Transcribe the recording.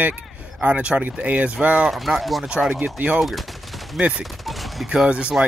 I didn't try to get the AS Val. I'm not going to try to get the Holger Mythic because it's like